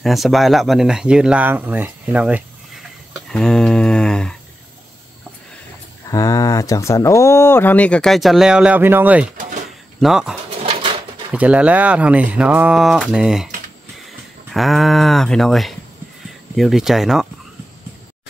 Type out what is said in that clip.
ສະບາຍລະບັດນີ້ນະ ຢືນລ້າງນີ້ພີ່ນ້ອງເອີຍ. ຈັ່ງຊັ້ນ ໂອ້ ທາງນີ້ກໍໃກ້ຈະແລ້ວແລ້ວພີ່ນ້ອງເອີຍເນາະ ໃກ້ຈະແລ້ວແລ້ວທາງນີ້ເນາະ ນີ້ ພີ່ນ້ອງເອີຍ ດີອົກດີໃຈເນາະ.